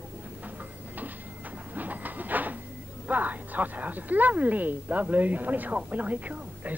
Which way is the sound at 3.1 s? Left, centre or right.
Right.